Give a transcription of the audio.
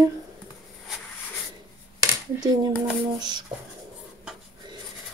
Оденем на ножку.